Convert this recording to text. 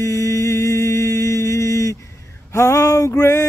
How great.